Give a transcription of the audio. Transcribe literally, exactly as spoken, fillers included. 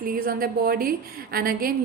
Sleeves on their body, and again.